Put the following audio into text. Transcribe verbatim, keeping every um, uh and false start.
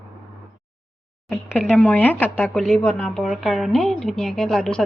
এইফালে মই কাটাকলি বনাবৰ কাৰণে ধুনীয়াকৈ লাডু।